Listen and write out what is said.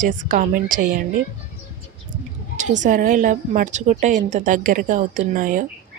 చేసి కామెంట్ చేయండి. చూసారా ఇలా మడుచుకుంటే ఎంత దగ్గరగా అవుతున్నాయో.